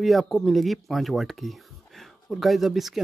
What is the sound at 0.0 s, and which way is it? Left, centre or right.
Speech, centre.